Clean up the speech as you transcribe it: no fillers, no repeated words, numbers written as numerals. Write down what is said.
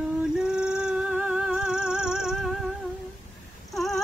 না।